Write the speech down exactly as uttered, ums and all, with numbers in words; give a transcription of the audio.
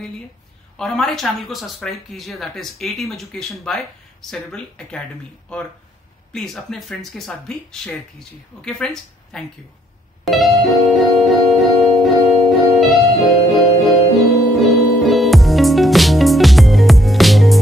लिए और हमारे चैनल को सब्सक्राइब कीजिए, that is A Team Education by Cerebral Academy, और प्लीज अपने फ्रेंड्स के साथ भी शेयर कीजिए। Okay friends, thank you.